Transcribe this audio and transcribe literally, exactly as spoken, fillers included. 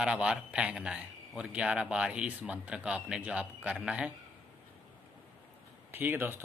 बार फेंकना है और ग्यारह बार ही इस मंत्र का आपने जाप करना है। ठीक है दोस्तों।